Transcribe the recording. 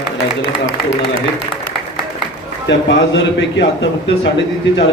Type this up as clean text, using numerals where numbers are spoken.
राज्याला प्राप्त होणार आहेत. त्या 5000पैकी आता फक्त 350 400.